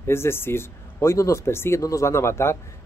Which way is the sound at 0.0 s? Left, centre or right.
Left.